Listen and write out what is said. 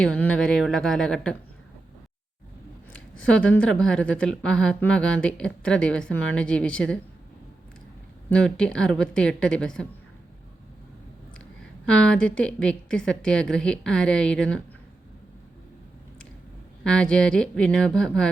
1 വരെയുള്ള കാലഘട്ടം. സ്വതന്ത്ര ഭാരതത്തിൽ മഹാത്മാഗാന്ധി എത്ര ദിവസമാണ് ജീവിച്ചത്? 168 ദിവസം. ആദ്യത്തെ വ്യക്തി സത്യാഗ്രഹി ആരായിരുന്നു? ആചാര്യ വിനോബ.